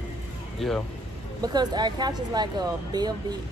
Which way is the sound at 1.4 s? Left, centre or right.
Centre.